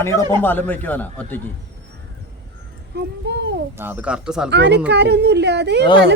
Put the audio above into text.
റാണിയുടെ ഒപ്പം വലം വെക്കുവാനാ ഒറ്റയ്ക്ക്. അമ്പോ. അത് കറക്റ്റ് സ്ഥലത്ത് വന്ന് നിൽക്കും. ആനക്കാരൊന്നുമില്ലാതെ.